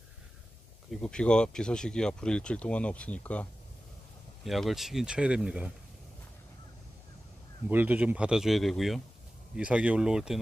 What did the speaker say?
그리고 비 소식이 앞으로 일주일 동안 없으니까 약을 치긴 쳐야 됩니다. 물도 좀 받아줘야 되고요. 이삭이 올라올 때는.